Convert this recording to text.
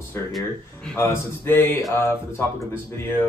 Here. So today, for the topic of this video,